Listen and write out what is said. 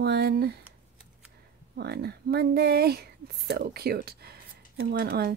One on Monday. It's so cute. And one on